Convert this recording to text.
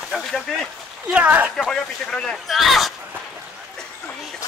जल्दी जल्दी। क्या हो गया, पीछे खड़े हो जाए।